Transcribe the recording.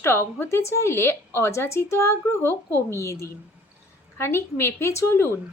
Strong হতে চাইলে অযাচিত আগ্রহ কমিয়ে দিন, খানিক মেপে চলুন।